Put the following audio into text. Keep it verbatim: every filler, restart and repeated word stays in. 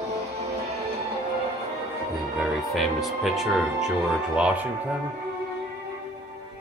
A very famous picture of George Washington.